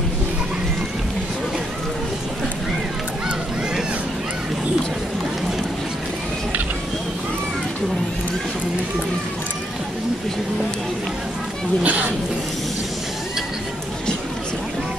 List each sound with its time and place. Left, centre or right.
11.8 s speech: right